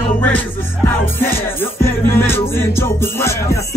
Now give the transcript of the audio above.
Hellraisers, Outkast, heavy metals and Joker's Wild.